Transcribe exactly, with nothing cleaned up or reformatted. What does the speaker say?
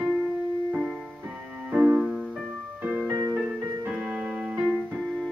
(no speech)